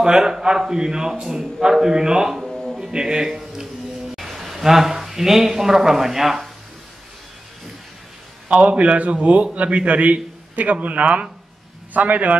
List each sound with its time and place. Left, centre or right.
0.0 s a man's voice: centre
4.2 s speech: centre
8.5 s a man's voice: right